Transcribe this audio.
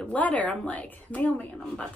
Letter, I'm like, mailman, I'm about